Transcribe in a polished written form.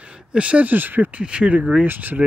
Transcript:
It says it's 52 degrees today.